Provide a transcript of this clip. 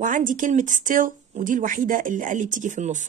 وعندي كلمة still، ودي الوحيدة اللي قال لي بتيجي في النص.